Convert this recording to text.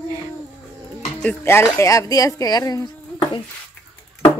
Abdías que agarre. Pues.